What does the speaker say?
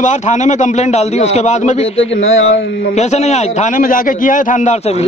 बार थाने में कंप्लेंट डाल दी, उसके बाद में भी कैसे नहीं आई? थाने में जाके किया है थानेदार से भी।